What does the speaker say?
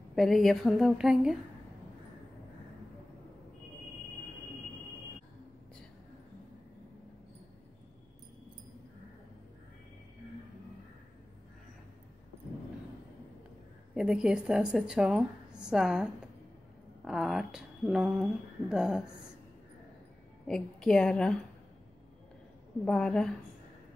पहले ये फंदा उठाएंगे, ये देखिए इस तरह से 6 7 8 9 10 11 12।